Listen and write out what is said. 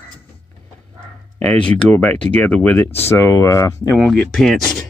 as you go back together with it, so it won't get pinched.